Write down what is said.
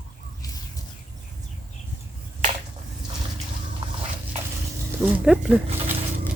สูงเล็บเลย